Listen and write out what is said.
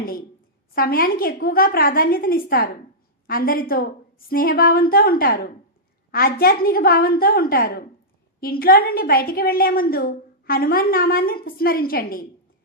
సమయానికి ఎక్కువగా ప్రాధాన్యతనిస్తారు. అందరితో స్నేహభావంతో ఉంటారు. ఆధ్యాత్మిక భావంతో ఉంటారు. ఇంట్లో నుండి బయటికి వెళ్లే ముందు హనుమాన్ నామాన్ని స్మరించండి.